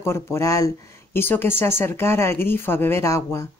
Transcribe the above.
Corporal hizo que se acercara al grifo a beber agua.